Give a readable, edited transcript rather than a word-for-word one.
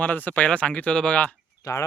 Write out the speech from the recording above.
मला जसं पहिला सांगितलं होतं बघा, झाडा.